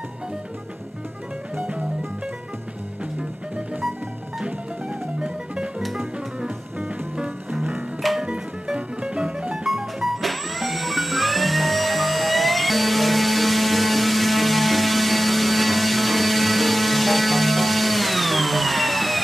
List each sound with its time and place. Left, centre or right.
4.5 s music: centre
5.8 s music: centre
8.2 s music: centre
9.7 s music: centre